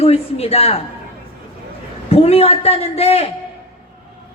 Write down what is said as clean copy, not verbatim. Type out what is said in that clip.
있습니다. 봄이 왔다는데.